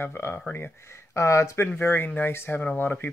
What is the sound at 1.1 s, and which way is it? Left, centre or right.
Speech, left.